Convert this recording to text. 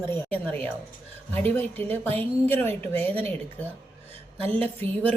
എന്നറിയാവോ? അടിവയറ്റിൽ ഭയങ്കരമായിട്ട് വേദന എടുക്കുക, നല്ല ഫീവർ.